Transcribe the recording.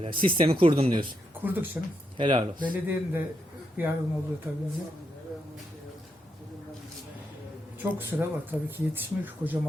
Sistemi kurdum diyorsun. Kurduk canım. Helal olsun. Belediyenin de bir yardım oluyor tabii bize. Çok sıra var tabii ki, yetişmiyor ki kocaman.